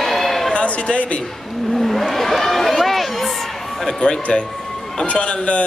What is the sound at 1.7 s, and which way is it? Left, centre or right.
Speech, centre.